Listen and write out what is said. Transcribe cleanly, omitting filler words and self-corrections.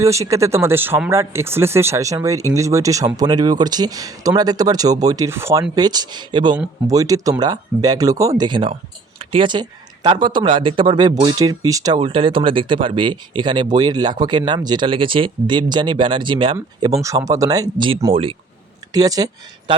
প্রিয় শিক্ষার্থী, তোমাদের সম্রাট এক্সক্লুসিভ সাজেশন বইয়ের ইংলিশ বইটি সম্পূর্ণ রিভিউ করছি। তোমরা দেখতে পাচ্ছ বইটির ফ্রন্ট পেজ এবং বইটির তোমরা ব্যাকলুকও দেখে নাও, ঠিক আছে। তারপর তোমরা দেখতে পারবে বইটির পৃষ্ঠা উল্টালে তোমরা দেখতে পারবে এখানে বইয়ের লেখকের নাম, যেটা লিখেছে দেবযানী ব্যানার্জি ম্যাম এবং সম্পাদনায় জিৎ মৌলিক, ঠিক আছে।